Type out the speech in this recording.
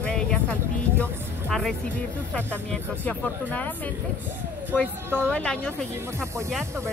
A Saltillo a recibir sus tratamientos y afortunadamente pues todo el año seguimos apoyando.